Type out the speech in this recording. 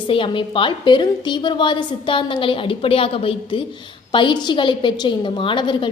அமைப்பால் பெரும் தீவிரவாத சித்தாந்தங்களை அடிப்படையாக வைத்து பயிற்சிகளை பெற்ற இந்த மாணவர்கள்.